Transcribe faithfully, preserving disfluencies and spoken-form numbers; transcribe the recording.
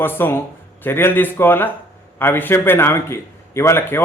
కోసం చర్యలు తీసుకోవాలా? ఆ విషయంపైన ఆమెకి ఇవాళ కేవలం.